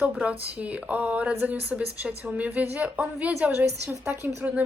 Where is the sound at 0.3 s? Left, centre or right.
Right.